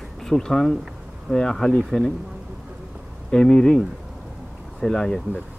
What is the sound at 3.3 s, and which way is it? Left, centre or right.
Speech, centre.